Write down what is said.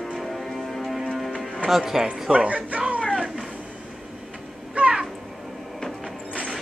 Okay, cool. What are you doing? Ah!